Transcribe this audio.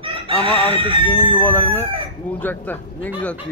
Ama artık yeni yuvalarını bulacaklar. Ne güzel tüy.